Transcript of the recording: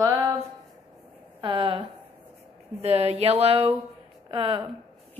Love the yellow.